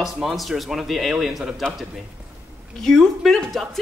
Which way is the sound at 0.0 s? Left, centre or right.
Centre.